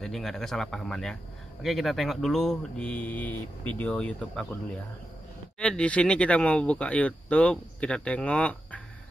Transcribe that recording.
Jadi nggak ada kesalahpahaman ya. Oke, kita tengok dulu di video YouTube aku dulu ya. Oke, di sini kita mau buka YouTube, kita tengok.